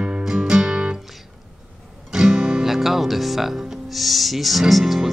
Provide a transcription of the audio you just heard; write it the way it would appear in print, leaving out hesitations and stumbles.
L'accord de Fa, si ça c'est trop